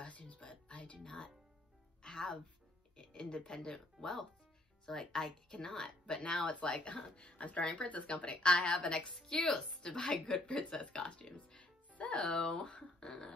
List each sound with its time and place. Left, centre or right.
0.0 s music: left
3.0 s speech: left